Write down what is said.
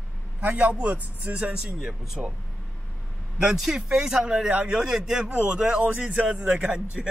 它腰部的支撑性也不错，冷气非常的凉，有点颠覆我对欧系车子的感觉。